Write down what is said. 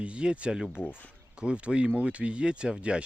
Є ця любов, коли в твоїй молитві є ця вдячність,